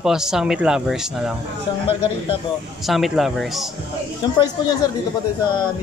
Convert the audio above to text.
Tapos, isang meat lovers na lang. Isang margarita po. Isang meat lovers. Yung price po niya, sir, dito po tayo sa.